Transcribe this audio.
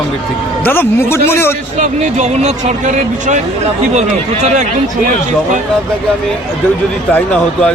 ঠিক। দাদা, মুকুটমণি শেষ লগ্নে জগন্নাথ সরকারের বিষয় কি বলবেন? প্রচারে একদম সময় শেষ। জগন্নাথ দাকে আমি যদি তাই না হতো।